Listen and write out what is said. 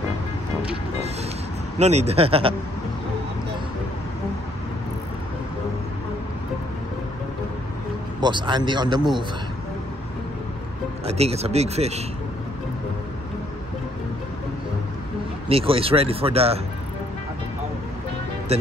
No need. Boss Andy on the move. I think it's a big fish. Nico is ready for the